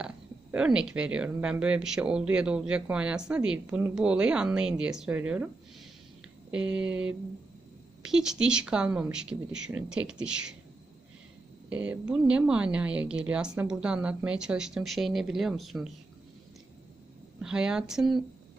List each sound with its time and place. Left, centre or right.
0.5 s speech: centre
6.5 s speech: centre
11.7 s speech: centre
17.4 s speech: centre